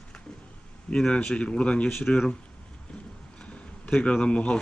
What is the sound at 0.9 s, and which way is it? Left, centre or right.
Speech, centre.